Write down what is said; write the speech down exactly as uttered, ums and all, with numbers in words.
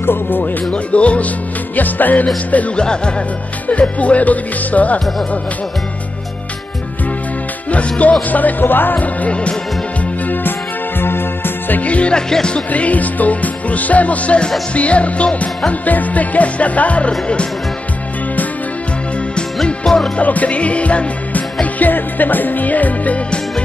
Como él no hay dos, y hasta en este lugar le puedo divisar. No es cosa de cobarde seguir a Jesucristo, crucemos el desierto antes de que sea tarde. No importa lo que digan, hay gente maleniente.